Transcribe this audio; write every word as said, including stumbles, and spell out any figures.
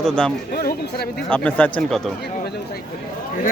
কত দাম আপনি চাচ্ছেন কত?